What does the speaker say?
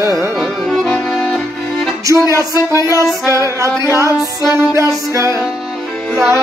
Giulia să trăiască, Adrian să iubească, la